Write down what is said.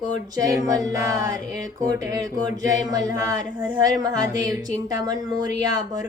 Coat जय मल्हार, येळकोट येळकोट जय मल्हार, हर हर महादेव, चिंतामण मोरया.